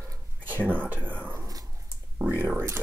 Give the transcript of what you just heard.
I cannot reiterate that.